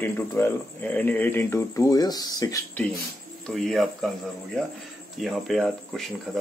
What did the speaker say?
Into 12 and 8 into 2 is 16। तो ये आपका आंसर हो गया। यहाँ पे आज क्वेश्चन खत्म।